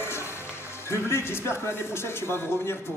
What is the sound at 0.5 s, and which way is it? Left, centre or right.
Speech, left.